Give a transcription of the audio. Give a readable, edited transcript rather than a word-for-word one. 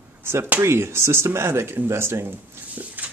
Step 3, systematic investing.